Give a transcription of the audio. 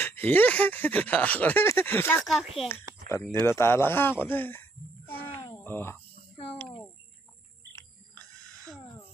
Aku ne. Lakake. Panila tala ka, aku ne. O.